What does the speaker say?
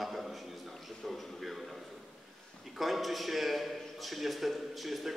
Na pewno się nie zdąży, to już mówię od razu. I kończy się 30.